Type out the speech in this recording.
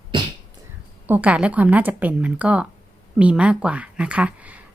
โอกาสและความน่าจะเป็นมันก็ มีมากกว่านะคะ